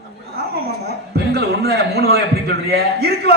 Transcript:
ஆமா மாமா. பெண்கள் ஒண்ணுதானே, மூணு வகை எப்படி சொல்றிய? இருக்கு.